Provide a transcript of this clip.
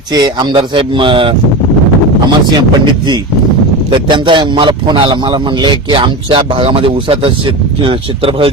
चे आमदार साहेब अमरसिंह पंडितजी, तर त्यांचा मला फोन आला. मला म्हणले की आमच्या भागामध्ये ऊसाचं क्षेत्रफळ.